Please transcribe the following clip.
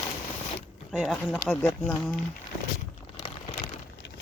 Kaya ako nakagat ng.